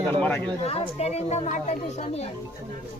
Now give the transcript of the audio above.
ನಾವು ಮಾಡ್ತಾ ಇದ್ದೀವಿ ಸ್ವಾಮಿ.